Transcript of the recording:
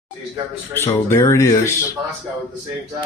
So there it is.